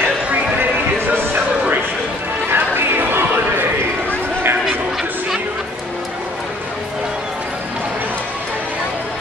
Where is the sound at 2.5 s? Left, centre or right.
Right.